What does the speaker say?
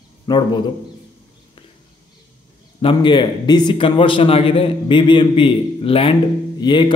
ನೋಡ್ಬೋದು. ನಮಗೆ DC conversion ಆಗಿದೆ. BBMP land.